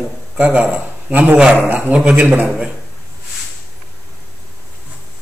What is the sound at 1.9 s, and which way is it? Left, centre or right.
Speech, centre.